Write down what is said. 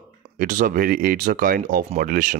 It's a kind of modulation.